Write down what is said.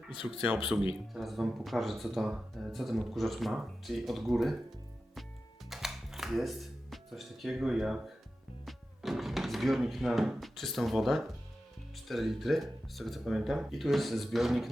Instrukcja obsługi. Teraz Wam pokażę, co ten odkurzacz ma. Czyli od góry jest coś takiego jak zbiornik na czystą wodę. 4 litry, z tego co pamiętam. I tu jest zbiornik.